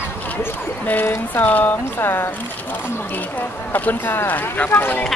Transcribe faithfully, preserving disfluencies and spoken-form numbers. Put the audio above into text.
หนึ่งสองสาม ขอบคุณค่ะ ครับผม